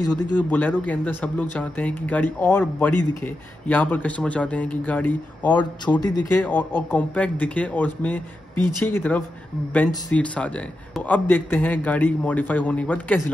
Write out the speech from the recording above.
होती है, क्योंकि बोलेरो के अंदर सब लोग चाहते हैं कि गाड़ी और बड़ी दिखे, यहाँ पर कस्टमर चाहते हैं कि गाड़ी और छोटी दिखे और कॉम्पैक्ट दिखे और उसमें पीछे की तरफ बेंच सीट्स आ जाएं। तो अब देखते हैं गाड़ी मॉडिफाई होने के बाद कैसी।